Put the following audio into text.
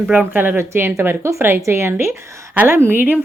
Brown colour వచ్చేంత వరకు fry చేయండి. అలా మీడియం